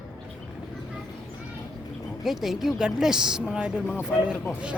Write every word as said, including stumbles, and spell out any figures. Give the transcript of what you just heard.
Okay, thank you. God bless mga idol, mga follower ko.